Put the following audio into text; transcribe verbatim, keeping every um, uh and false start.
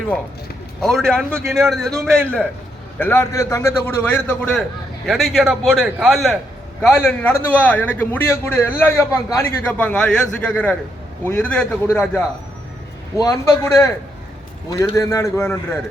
தெய்வம். அவருடைய அன்புக்கு இணையானது எதுவுமே இல்லை. எல்லா இடத்துலயும் தங்கத்தை கொடு, வைரத்தை கொடு, எடைக்கு எடை போடு, காலில் காலில் நீ நடந்து வா, எனக்கு முடிய கொடு, எல்லாம் கேட்பாங்க, காணிக்கை கேட்பாங்க. இயேசு கேட்கிறாரு, உன் இருதயத்தை கொடு ராஜா, உன் அன்பை கொடு, உன் இருதயம் தான் எனக்கு வேணுன்றாரு.